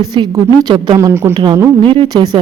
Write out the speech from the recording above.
Good news చెప్దాం అనుకుంటున్నాను, మీరే చేశారు.